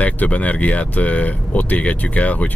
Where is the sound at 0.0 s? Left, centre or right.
Left.